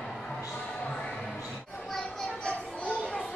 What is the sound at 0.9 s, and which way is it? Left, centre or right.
Music, centre.